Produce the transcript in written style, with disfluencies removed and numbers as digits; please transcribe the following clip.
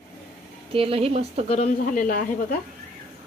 तेलही मस्त गरम झालेलं आहे बघा.